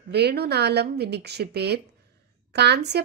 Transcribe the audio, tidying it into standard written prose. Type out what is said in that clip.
వేణునాళం వినిక్షిపేత్ కాంస్య.